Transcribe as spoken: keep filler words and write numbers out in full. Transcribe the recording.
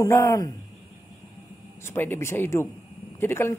Supaya dia bisa hidup. Jadi kalian